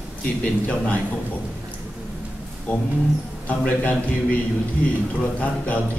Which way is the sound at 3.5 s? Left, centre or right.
Left.